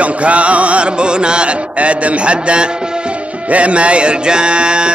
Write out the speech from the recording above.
كربونا آدم حدا ما يرجع.